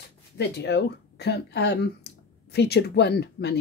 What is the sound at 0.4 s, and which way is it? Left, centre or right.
Speech, left.